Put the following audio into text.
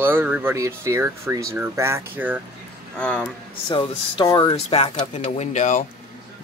Hello everybody, it's Derek Friesner back here. So the star is back up in the window.